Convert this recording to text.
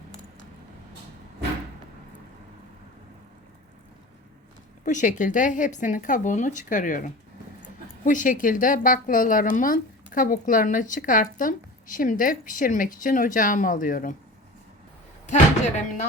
Bu şekilde hepsinin kabuğunu çıkarıyorum. Bu şekilde baklalarımın kabuklarını çıkarttım. Şimdi pişirmek için ocağıma alıyorum. Tenceremin